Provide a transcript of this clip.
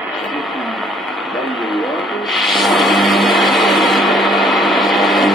Dall'Europa.